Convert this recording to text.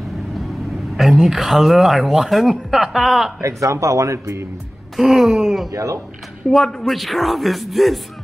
Any color I want. Example, I want it to be yellow. What witchcraft is this?